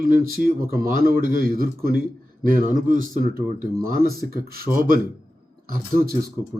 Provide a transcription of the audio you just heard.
నుంచి ఒక మానవుడిగా ఎదుర్కొని నేను అనుభవిస్తున్నటువంటి మానసిక క్షోభని అర్థం చేసుకోకుండా.